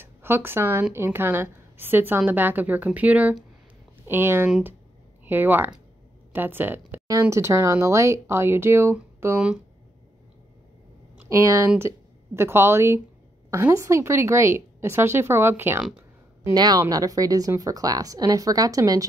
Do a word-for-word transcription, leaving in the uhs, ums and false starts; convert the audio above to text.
Hooks on and kinda sits on the back of your computer, and here you are. That's it. And to turn on the light, all you do, boom. And the quality, honestly pretty great, especially for a webcam. Now I'm not afraid to Zoom for class. And I forgot to mention,